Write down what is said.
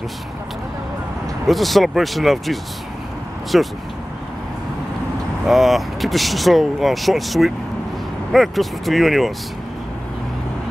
It's a celebration of Jesus. Seriously. Keep this show short and sweet. Merry Christmas to you and yours.